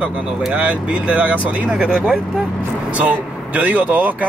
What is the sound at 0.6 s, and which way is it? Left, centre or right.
Speech, right.